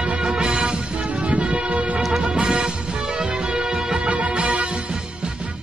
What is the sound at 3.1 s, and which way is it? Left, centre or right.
Music of bollywood, right.